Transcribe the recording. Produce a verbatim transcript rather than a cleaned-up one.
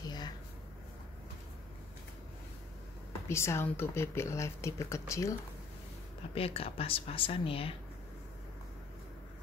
Ya. Bisa untuk baby alive tipe kecil, tapi agak pas-pasan ya.